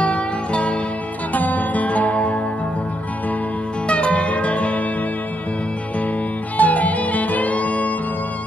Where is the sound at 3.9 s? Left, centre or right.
Left.